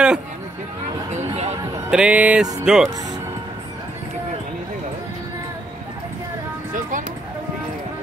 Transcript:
3-2.